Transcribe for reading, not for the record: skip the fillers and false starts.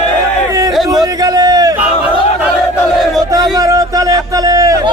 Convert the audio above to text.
এই গেলে মারো তালে তালে।